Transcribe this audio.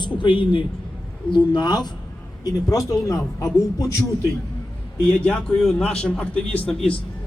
України лунав, і не просто лунав, а був почутий. І я дякую нашим активістам із